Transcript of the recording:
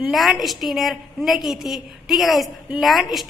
Landsteiner ने की थी। ठीक है गाइस, लैंड।